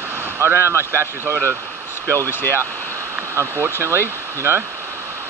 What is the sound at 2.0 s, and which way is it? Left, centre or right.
Speech, right.